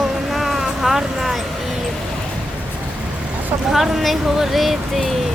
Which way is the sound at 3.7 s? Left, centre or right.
Centre.